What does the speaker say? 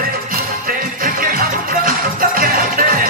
देख के हमको तो कहते।